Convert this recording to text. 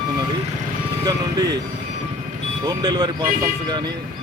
ఉన్నది. ఇక్కడ నుండి home delivery parcels కానీ.